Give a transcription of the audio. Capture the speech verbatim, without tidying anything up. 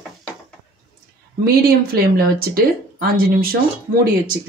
Medium ஃப்ளேமில் வச்சுட்டு அஞ்சு நிமிஷம் மூடி வச்சுக்கலாம்.